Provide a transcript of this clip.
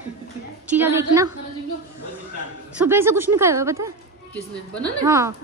चीजा देखना, सुबह से कुछ नहीं खाया हुआ, पता है? किसने बना? हाँ।